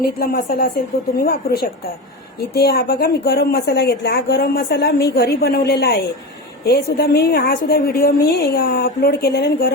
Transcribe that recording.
इथला मसाला असेल तो तुम्ही वापरू शकता. इथे हा बघा, मी गरम मसाला घेतला. हा गरम मसाला मी घरी बनवलेला आहे. हा सुद्धा व्हिडिओ मी अपलोड केलेला आहे. गरम.